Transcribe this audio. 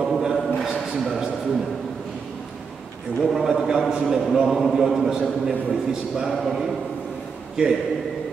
Να μας συμπαρασταθούν. Εγώ πραγματικά τους είμαι ευγνώμων, διότι μας έχουν βοηθήσει πάρα πολύ και